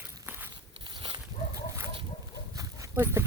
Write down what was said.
Ось.